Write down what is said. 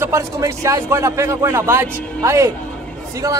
Para os comerciais, guarda pega, guarda bate. Aê, siga lá.